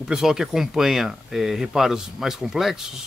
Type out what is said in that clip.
O pessoal que acompanha reparos mais complexos.